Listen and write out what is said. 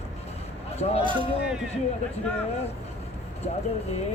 자, 이성경 주시 아저씨게. 자, 아자르님.